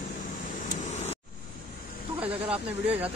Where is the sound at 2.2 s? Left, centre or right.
Right.